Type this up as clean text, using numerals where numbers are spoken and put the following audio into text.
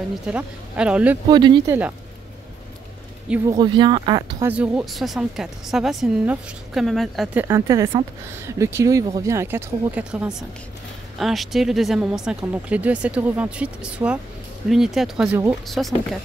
Nutella. Alors le pot de Nutella, il vous revient à 3,64 €. Ça va, c'est une offre, je trouve quand même intéressante. Le kilo, il vous revient à 4,85 €. Un acheté, le deuxième au moins 50. Donc les deux à 7,28 €, soit l'unité à 3,64 €.